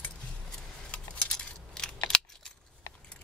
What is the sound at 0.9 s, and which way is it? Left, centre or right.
Coin, left.